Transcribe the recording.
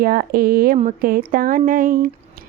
એમ કહેતા નહીં.